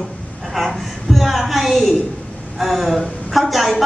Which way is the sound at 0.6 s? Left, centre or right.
Centre.